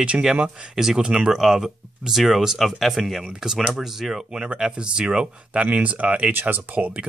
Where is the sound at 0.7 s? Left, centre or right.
Centre.